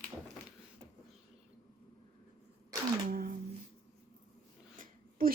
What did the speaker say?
Tamam. Bu.